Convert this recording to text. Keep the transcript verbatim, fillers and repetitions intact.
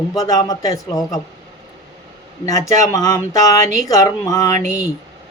ഒമ്പതാമത്തെ ശ്ലോകം. നച മാം താനി കർമാണി.